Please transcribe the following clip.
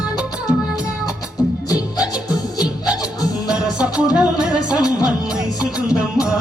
Narasapuram Narasamma నైసుకుందమ్మా.